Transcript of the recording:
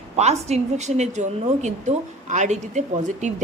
Past ইনফেকশনের জন্যও কিন্তু আরডিটিতে positive.